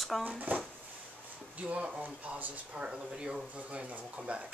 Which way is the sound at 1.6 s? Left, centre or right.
Right.